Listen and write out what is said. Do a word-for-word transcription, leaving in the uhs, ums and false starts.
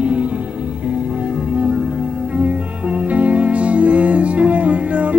She's rolling out.